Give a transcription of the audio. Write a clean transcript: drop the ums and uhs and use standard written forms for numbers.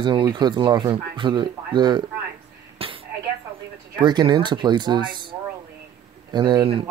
We quit the law firm for they're breaking into places and then.